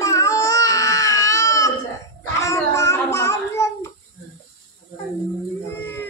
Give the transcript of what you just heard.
அப்புறம் 2 மணிக்கு.